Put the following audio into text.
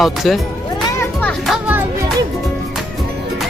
হচ্ছে।